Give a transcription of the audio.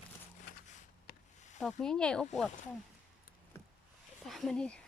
ดอกใหญ่ๆ อวบๆ ค่ะ ตามมานี่